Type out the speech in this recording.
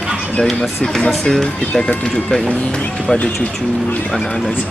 Dari masa ke masa kita akan tunjukkan ini kepada cucu anak-anak kita.